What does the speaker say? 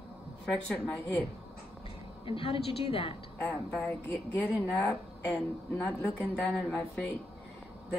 Fractured my hip. And how did you do that? By getting up and not looking down at my feet.